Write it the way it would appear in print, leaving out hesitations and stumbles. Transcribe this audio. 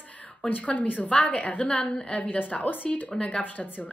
Und ich konnte mich so vage erinnern, wie das da aussieht. Und dann gab es Station